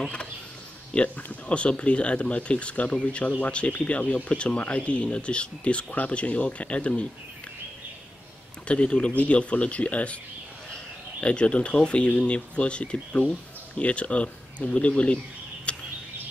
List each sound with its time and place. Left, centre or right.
0.9 s speech: left
8.6 s speech: left
11.1 s speech: left
15.7 s a sound: left